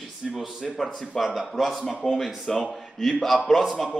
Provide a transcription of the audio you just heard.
Se você participar da próxima convenção, e a próxima